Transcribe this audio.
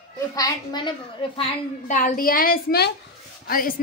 मैंने रिफाइंड डाल दिया है इसमें, और इसमें।